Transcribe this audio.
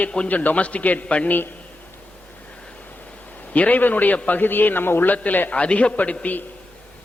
கொஞ்சம் டொமஸ்டிகேட் பண்ணி இறைவனுடைய பகுதியை நம்ம உள்ளத்தில் அதிகப்படுத்தி.